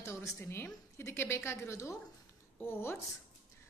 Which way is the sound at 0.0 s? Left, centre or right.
Left.